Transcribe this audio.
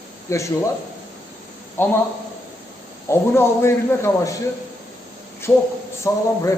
Yaşıyorlar. Ama avını avlayabilmek amaçlı çok sağlam.